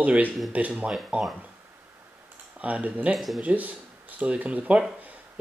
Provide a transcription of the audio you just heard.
All there is is a bit of my arm. And in the next images, slowly comes apart.